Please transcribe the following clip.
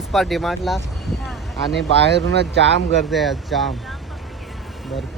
पार डीमार्टला आणि बाहेरूनच जाम गर्दी आहे आज, जाम भरपूर.